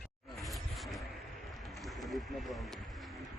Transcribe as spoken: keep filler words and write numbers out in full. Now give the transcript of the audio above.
ఇక్కడ పెట్టిన ప్రాబ్లం.